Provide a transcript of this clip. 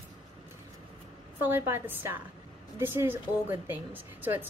Followed by The Star. This is all good things. So it's